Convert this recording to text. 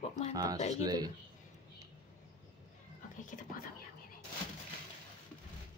Kok mantap kayak gitu. Oke, kita potong yang ini.